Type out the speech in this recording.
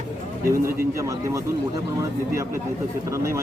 देवेंद्रजींच्या माध्यमातून मोठ्या प्रमाणात निधी आपल्या तीर्थक्षेत्रांनाही.